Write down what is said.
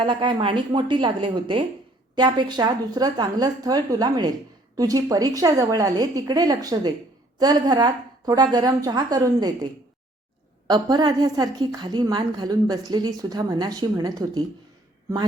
काय माणिक मोती लागले होते? त्यापेक्षा दुसरं चांगलं स्थळ तुला मिळेल. तुझी परीक्षा जवळ आले, तिकडे लक्ष दे. चल घरात, थोडा गरम चहा करून देते. अपराध्यासारखी खाली मान घालून बसलेली सुधा मनाशी म्हणत होती.